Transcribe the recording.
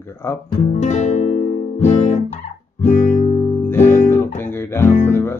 Up, and then middle finger down for the rest.